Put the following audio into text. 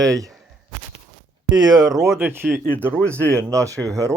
І родичі, і друзі наших героїв.